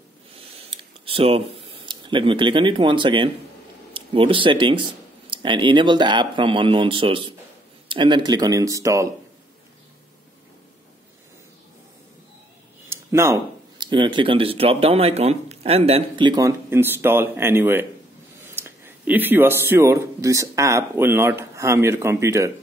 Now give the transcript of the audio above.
So let me click on it once again, go to settings and enable the app from unknown source, and then click on install. Now you're going to click on this drop down icon and then click on install anyway. If you are sure this app will not harm your computer.